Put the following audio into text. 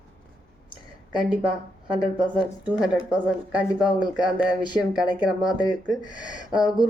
கண்டிப்பாக 100%, 200% கண்டிப்பாக உங்களுக்கு அந்த விஷயம் கிடைக்கிற மாதிரி இருக்குது. குரு.